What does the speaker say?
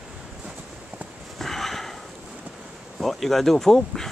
What, you gotta do a poop?